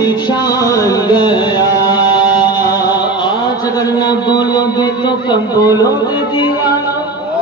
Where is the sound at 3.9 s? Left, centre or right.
Centre.